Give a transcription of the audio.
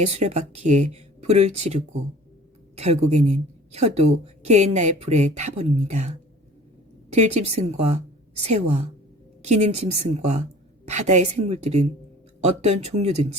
수레바퀴에 불을 지르고 결국에는 혀도 게헨나의 불에 타버립니다. 들짐승과 새와 기는 짐승과 바다의 생물들은 어떤 종류든지.